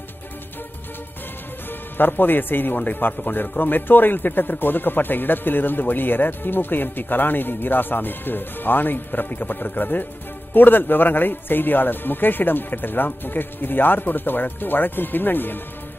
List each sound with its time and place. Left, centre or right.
2.0 s a man's voice: left